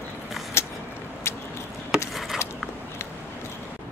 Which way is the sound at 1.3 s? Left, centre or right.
Left.